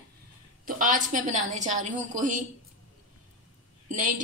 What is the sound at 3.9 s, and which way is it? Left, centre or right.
Speech, right.